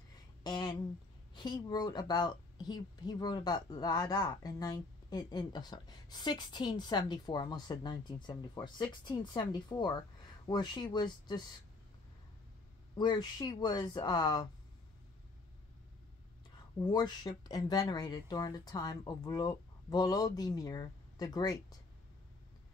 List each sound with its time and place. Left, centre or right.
0.4 s a sound: centre
1.3 s a woman's voice: centre
12.9 s a woman's voice: centre
16.8 s a woman's voice: centre